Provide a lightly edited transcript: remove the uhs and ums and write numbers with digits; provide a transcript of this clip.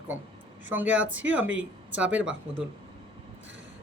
কম। সঙ্গে আছি আমি জাবের মাহমুদুল।